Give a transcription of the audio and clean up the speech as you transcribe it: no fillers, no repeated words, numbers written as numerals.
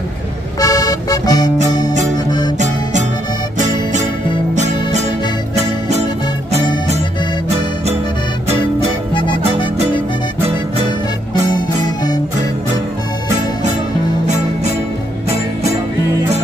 (no speech)